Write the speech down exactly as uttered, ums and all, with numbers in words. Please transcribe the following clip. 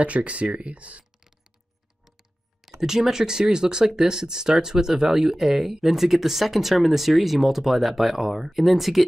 Geometric series. The geometric series looks like this. It starts with a value a. Then to get the second term in the series, you multiply that by r. And then to get